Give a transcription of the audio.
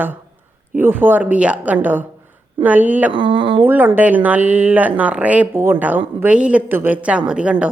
Euphorbia കണ്ടോ, നല്ല മുള്ളുണ്ടെങ്കിൽ നല്ല നിറയെ പൂവുണ്ടാകും. വെയിലത്ത് വെച്ചാൽ മതി കണ്ടോ.